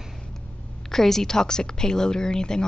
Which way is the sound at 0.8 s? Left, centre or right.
Centre.